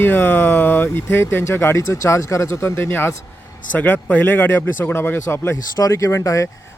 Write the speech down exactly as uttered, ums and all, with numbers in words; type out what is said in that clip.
अ, इथे त्यांच्या गाडीचं चार्ज करायचं होतं आणि त्यांनी आज सगळ्यात पहिले गाडी आपली सगुणाबाग. सो आपला हिस्टॉरिक इव्हेंट आहे.